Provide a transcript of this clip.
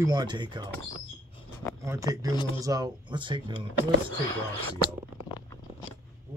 You want to take out? I want to take Doomles out. Let's take Roxy out.